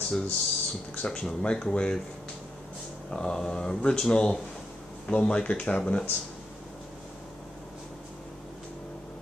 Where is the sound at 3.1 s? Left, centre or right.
Centre.